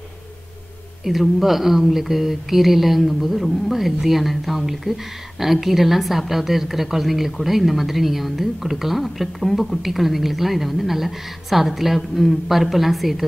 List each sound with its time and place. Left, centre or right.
1.0 s a woman's voice: centre